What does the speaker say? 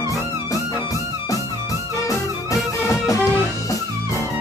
(no speech)